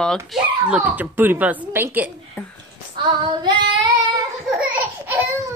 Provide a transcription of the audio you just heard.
Look at your booty bus. Spank it.